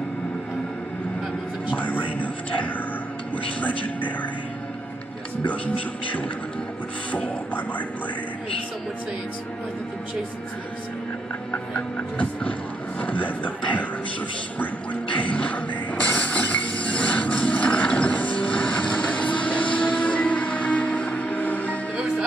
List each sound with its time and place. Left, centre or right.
1.8 s a sound: left
2.1 s music: left
7.1 s speech: left
11.5 s music: left
13.0 s speech: left
15.1 s music: left